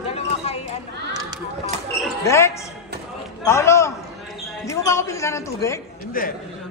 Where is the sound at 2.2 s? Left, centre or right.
Centre.